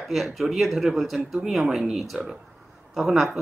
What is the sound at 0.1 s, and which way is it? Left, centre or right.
Speech, centre.